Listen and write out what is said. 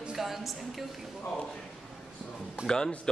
Guns and kill people. Guns.